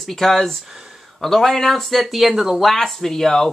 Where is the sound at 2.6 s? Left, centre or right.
Centre.